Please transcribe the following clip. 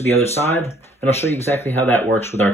To the other side, and I'll show you exactly how that works with our